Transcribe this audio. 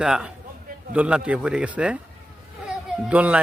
দোলনা থেকে পড়ে গেছে, দোলনায়।